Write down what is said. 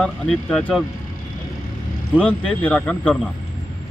आणि त्याच्या तुरंत ते निराकरण करणार.